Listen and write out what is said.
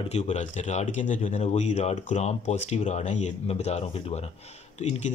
के ऊपर आ जाते हैं। राड के अंदर जो है ना वही rod gram positive rod है, ये मैं बता रहा हूँ फिर दोबारा। तो इनके।